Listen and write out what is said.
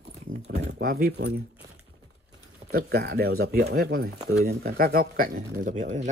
Con này là quá VIP luôn nha. Tất cả đều dập hiệu hết các này, từ những các góc cạnh này đều dập hiệu hết.